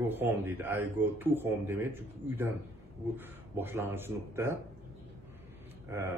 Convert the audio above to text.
Home deydi. I go to home demaydi, chunki uydan bu boshlang'ich nuqta.